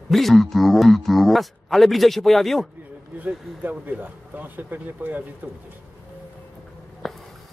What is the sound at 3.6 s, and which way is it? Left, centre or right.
Speech, right.